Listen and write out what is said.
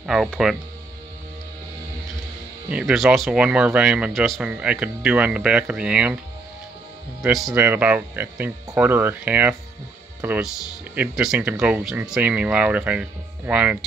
output. There's also one more volume adjustment I could do on the back of the amp. This is at about, I think, quarter or half, because this thing could go insanely loud if I wanted.